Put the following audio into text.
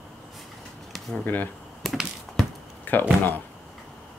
We're going to cut one off.